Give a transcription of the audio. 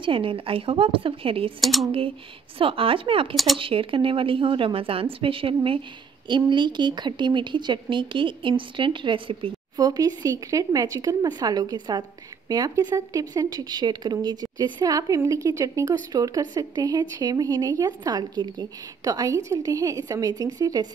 Channel. I hope आप सब खैरियत से होंगे। आज मैं आपके साथ शेयर करने वाली हूँ रमज़ान स्पेशल में इमली की खट्टी मीठी चटनी की इंस्टेंट रेसिपी, वो भी सीक्रेट मैजिकल मसालों के साथ। मैं आपके साथ tips and tricks share करूँगी जिससे आप इमली की चटनी को स्टोर कर सकते हैं 6 महीने या साल के लिए। तो आइए चलते हैं इस अमेजिंग सी रेसिपी।